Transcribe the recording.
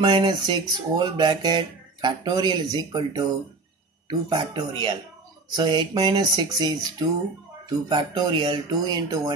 Minus 6 whole bracket factorial is equal to 2 factorial. So 8 minus 6 is 2, 2 factorial, 2 into 1.